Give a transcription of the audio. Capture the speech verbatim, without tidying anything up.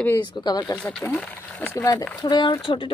भी इसको कवर कर सकते हैं। उसके बाद थोड़े और छोटे।